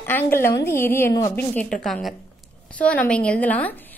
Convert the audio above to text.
ஆங்கிளில் வந்து எரியணும் அப்படின்னு கேட்டிருக்காங்க. ஸோ நம்ம இங்கே எழுதலாம்.